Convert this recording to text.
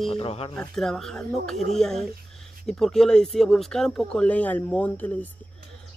A trabajar, ¿no? A trabajar no quería él. Y porque yo le decía, voy a buscar un poco leña al monte, le decía.